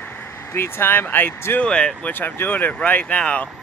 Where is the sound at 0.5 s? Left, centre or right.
Left.